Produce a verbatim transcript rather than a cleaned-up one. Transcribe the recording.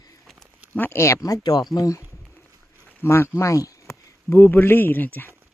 มาแอบมาจอบมึง หมากไม้บลูเบอร์รี่นะจ๊ะ